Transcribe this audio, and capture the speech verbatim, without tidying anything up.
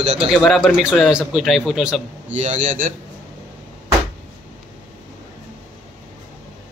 Okay, बराबर mix हो जाता है सब कुछ, ड्राई फ्रूट और सब। ये आ गया इधर।